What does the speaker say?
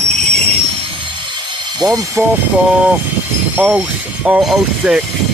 144 006.